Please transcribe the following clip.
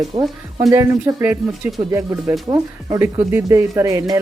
ಒಂದೆರಡು ನಿಮಿಷ ಪ್ಲೇಟ್ ಮುಚ್ಚಿ ಕುದಿಯೋಕೆ ಬಿಡಬೇಕು. ನೋಡಿ, ಕುದ್ದಿದ್ದೆ ಈ ಥರ ಎಣ್ಣೆ.